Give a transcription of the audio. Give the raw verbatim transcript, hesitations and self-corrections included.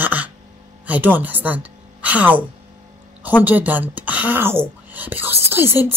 Uh-uh. I don't understand. How? Hundred and how? Because the store is empty.